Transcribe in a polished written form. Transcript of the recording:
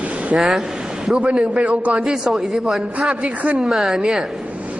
นะดูประหนึ่งเป็นองค์กรที่ทรงอิทธิพลภาพที่ขึ้นมาเนี่ย